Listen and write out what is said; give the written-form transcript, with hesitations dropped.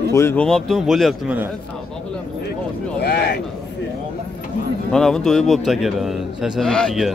To'y bo'lmabdimi? Bo'lyapti mana. Mana bu to'yi bo'pti akalar, 82 ga.